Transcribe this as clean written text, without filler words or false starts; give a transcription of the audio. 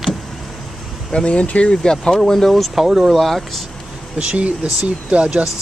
On the interior, we've got power windows, power door locks. The seat adjusts.